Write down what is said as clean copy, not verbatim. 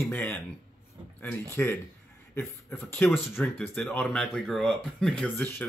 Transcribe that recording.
Man, any kid, if a kid was to drink this, they'd automatically grow up because this shit